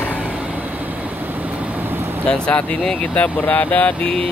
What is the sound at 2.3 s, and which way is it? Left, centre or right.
Speech, left.